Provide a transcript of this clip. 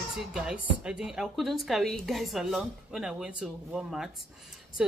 You guys, I couldn't carry you guys along when I went to Walmart. So.